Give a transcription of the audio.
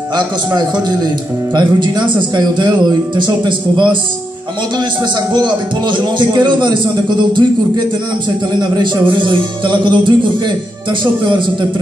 A ako sme aj chodili. Kaj rudžinasas kaj o Del, hoj te šol pesko vas. A modlili sme sa k Bohu, aby položil on svoju ruku. Te kerel vareso ande kodol duj kurke, te na musaj te len avri šavores, hoj tela kodol duj kurke te ašol pe vareso te